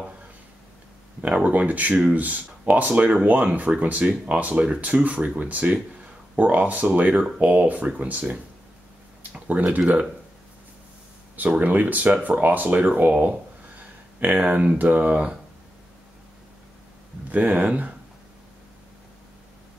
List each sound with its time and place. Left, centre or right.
1.2 s speech: right
11.3 s speech: right
13.7 s a sound: right
14.8 s speech: right
17.3 s speech: right